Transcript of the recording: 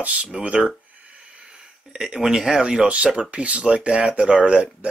Smoother. When you have, you know, separate pieces like that that are that